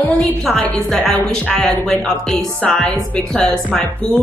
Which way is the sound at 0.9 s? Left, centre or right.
Centre.